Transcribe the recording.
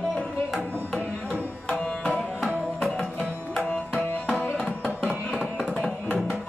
(no speech)